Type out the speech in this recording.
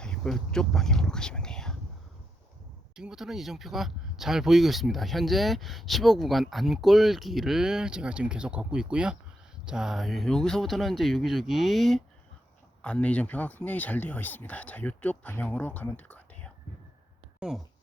이쪽 방향으로 가시면 돼요. 지금부터는 이정표가 잘 보이고 있습니다. 현재 15구간 안골길을 제가 지금 계속 걷고 있고요. 자, 여기서부터는 이제 여기저기 안내 이정표가 굉장히 잘 되어 있습니다. 자, 이쪽 방향으로 가면 될 것 같아요.